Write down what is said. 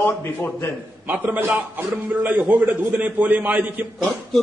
Before them. മാത്രമല്ല, അവരുടെ മുമ്പിലുള്ള യഹോവയുടെ ദൂതനെ പോലെയുമായിരിക്കും. கர்த்தர்.